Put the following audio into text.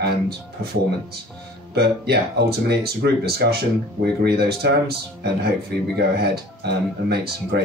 And performance. But yeah, ultimately it's a group discussion. We agree those terms and hopefully we go ahead and make some great